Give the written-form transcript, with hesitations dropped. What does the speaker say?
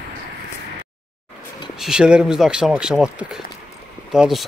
Şişelerimizi de akşam akşam attık. Daha doğrusu.